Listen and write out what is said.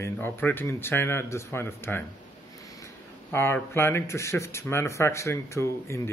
Operating in China at this point of time, are planning to shift manufacturing to India.